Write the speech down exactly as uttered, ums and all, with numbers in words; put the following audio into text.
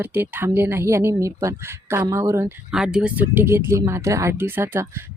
ते थांबले नाही आणि मी पण कामावरून आठ दिवस सुट्टी घेतली. मात्र आठ दिवसाचा.